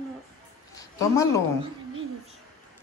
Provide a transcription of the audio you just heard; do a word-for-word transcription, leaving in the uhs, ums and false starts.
Tómalo.